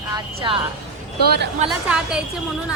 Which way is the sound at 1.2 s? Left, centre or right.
Right.